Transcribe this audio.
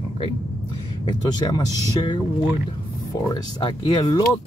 ¿Ok? Esto se llama Sherwood Forest. Aquí el lote.